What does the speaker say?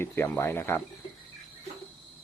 ที่เตรียมไว้นะครับ